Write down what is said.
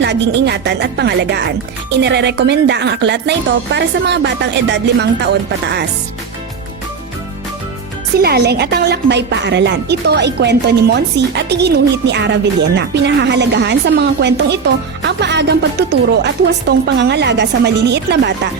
Laging ingatan at pangalagaan. Inirerekomenda ang aklat na ito para sa mga batang edad 5 taon pataas. Si Laleng at ang Lakbay Paaralan. Ito ay kwento ni Monsi at iginuhit ni Ara Villena. Pinahahalagahan sa mga kwentong ito ang maagang pagtuturo at wastong pangangalaga sa maliliit na bata.